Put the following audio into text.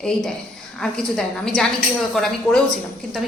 এই দেয়, আর কিছু দেয় না। আমি জানি কীভাবে করে, আমি করেও ছিলাম, কিন্তু আমি।